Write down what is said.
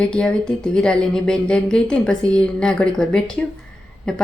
ભેગી આવી હતી, તે વિરાલીની બેન લઈને ગઈ હતી ને પછી ના ઘડીક વાર બેઠ્યું ને.